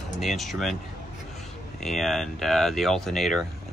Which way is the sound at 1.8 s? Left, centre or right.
Centre.